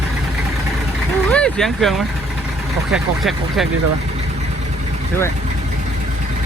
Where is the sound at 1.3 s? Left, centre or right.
Centre.